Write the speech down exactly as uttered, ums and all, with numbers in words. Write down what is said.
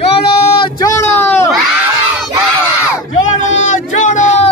जोड़ो जोड़ो जोड़ो जोड़ो।